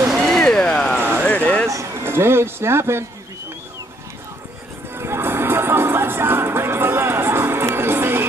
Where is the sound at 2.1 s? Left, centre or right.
Right.